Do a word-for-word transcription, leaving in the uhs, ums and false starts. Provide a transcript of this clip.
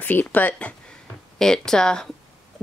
Feet, but it uh,